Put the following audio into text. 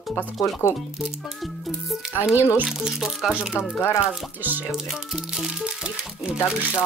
Поскольку они, ну, что скажем, там гораздо дешевле. Их не так жалко.